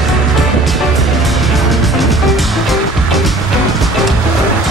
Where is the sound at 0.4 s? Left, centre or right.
Centre.